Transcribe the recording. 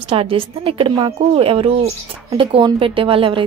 Start చేసింది. And ఇక్కడ మాకు ఎవరు అంటే కోన్ పెట్టే వాళ్ళు ఎవరైతే.